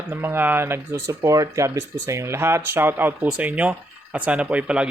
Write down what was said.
Ng mga nagsusupport. God bless po sa inyong lahat. Shout out po sa inyo. At sana po ay palagi